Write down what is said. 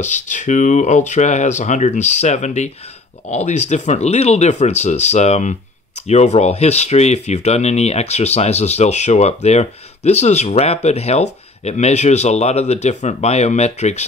S2 Ultra has 170. All these different little differences. Your overall history, if you've done any exercises, they'll show up there. This is Rapid Health. It measures a lot of the different biometrics.